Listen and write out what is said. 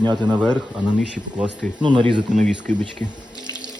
Підняти наверх, а на нижчі покласти, ну, нарізати нові скибочки.